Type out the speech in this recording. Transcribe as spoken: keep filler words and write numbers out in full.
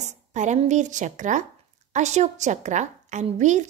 Paramvir Chakra, Ashok Chakra and Veer.